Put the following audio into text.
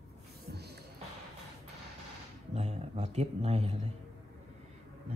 Đây, và tiếp này là đây.